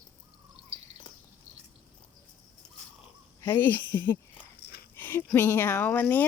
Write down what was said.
เฮ้ย เหมียวมานี่